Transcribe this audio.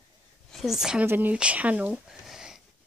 Because it's kind of a new channel.